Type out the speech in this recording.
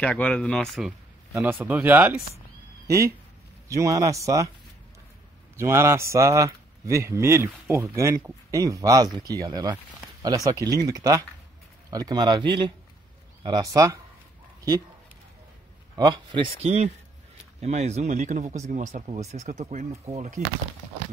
Aqui agora da nossa Dovyalis e de um araçá vermelho orgânico em vaso aqui, galera. Olha só que lindo que tá. Olha que maravilha. Araçá aqui. Ó, fresquinho. Tem mais um ali que eu não vou conseguir mostrar pra vocês, que eu tô com ele no colo aqui.